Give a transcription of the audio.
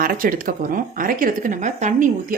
அரைச்சி எடுத்துக்க போகிறோம். அரைக்கிறதுக்கு நம்ம தண்ணி ஊற்றி